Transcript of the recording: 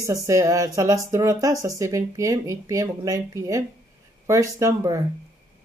Sa last draw na ta sa 7 PM, 8 PM ug 9 PM. First number.